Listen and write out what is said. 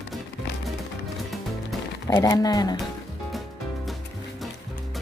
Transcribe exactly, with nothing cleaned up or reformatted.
ไปด้านหน้านะคะ